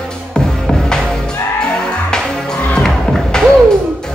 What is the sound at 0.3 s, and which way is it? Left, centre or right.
Music, centre.